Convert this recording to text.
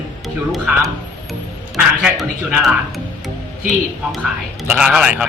คิวลูกค้า ไม่ใช่ตัวนี้คิวหน้าร้าน ที่พร้อมขาย ราคาเท่าไหร่ครับ